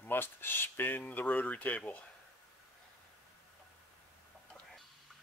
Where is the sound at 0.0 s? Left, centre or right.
Left.